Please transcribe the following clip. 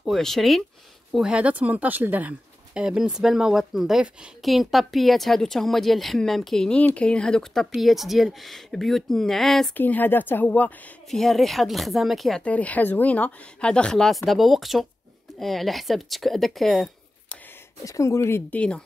وهذا 18 درهم. بالنسبة لمواد التنظيف كاين طابيات هادو حتى هما ديال الحمام كاينين، كاين هادوك الطابيات ديال بيوت النعاس، كاين هذا حتى هو فيها الريحة ديال الخزامه كيعطي ريحه زوينة. هذا خلاص دابا وقته على حساب داك اش كنقولوا ليه دينا.